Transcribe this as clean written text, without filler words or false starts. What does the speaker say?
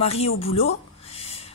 Mari au boulot.